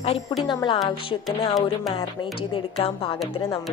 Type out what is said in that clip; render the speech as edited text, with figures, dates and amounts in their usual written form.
അരിപ്പൊടി നമ്മൾ ആവശ്യത്തിന് ആ ഒരു മാരിനേറ്റ് ചെയ്തെടുക്കാൻ പാകത്തിന് നമ്മൾ